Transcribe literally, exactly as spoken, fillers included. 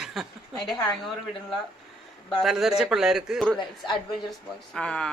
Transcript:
അതിന്റെ hang over വിടുന്ന തലതെറിച്ച പിള്ളേർക്ക്. Adventurous boys. ആ.